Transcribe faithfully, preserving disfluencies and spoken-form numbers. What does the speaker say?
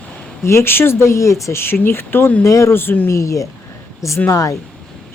І якщо здається, що ніхто не розуміє, знай,